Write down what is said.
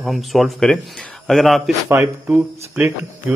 हम सॉल्व करें। अगर आप इस 5-2 स्प्लिट।